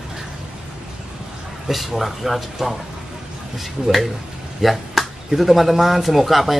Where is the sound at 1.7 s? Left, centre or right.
Centre.